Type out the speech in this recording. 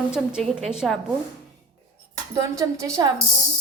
2 चमचे घेतले शाबू, 2 चमचे शाबू.